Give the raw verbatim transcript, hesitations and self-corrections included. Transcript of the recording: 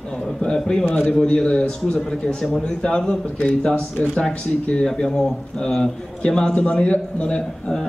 No, eh, prima devo dire scusa perché siamo in ritardo, perché i tas- il taxi che abbiamo eh, chiamato non è, non è eh,